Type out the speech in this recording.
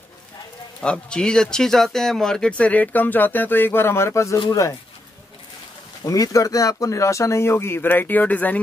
आप चीज़ अच्छी चाहते हैं, मार्केट से रेट कम चाहते हैं तो एक बार हमारे पास ज़रूर आए। उम्मीद करते हैं आपको निराशा नहीं होगी। वैरायटी और डिजाइनिंग।